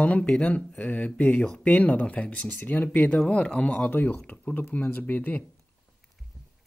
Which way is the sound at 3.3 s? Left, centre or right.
Left.